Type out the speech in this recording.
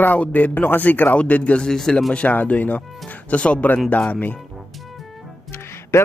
Crowded. Ano kasi crowded kasi sila masyado, eh, no? Sa sobrang dami. Pero